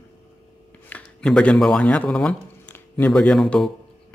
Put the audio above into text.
Ini bagian bawahnya teman-teman. Ini bagian untuk